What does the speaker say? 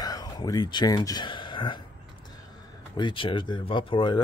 We did change the evaporator.